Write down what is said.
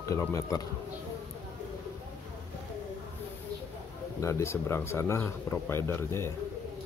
Km. Nah, di seberang sana providernya ya.